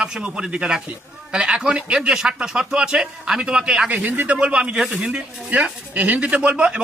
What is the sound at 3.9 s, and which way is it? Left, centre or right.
A man's voice, right.